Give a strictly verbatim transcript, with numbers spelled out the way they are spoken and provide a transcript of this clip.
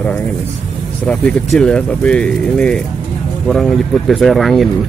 Rangin. Serabi kecil ya, tapi ini kurang menyebut biasanya rangin.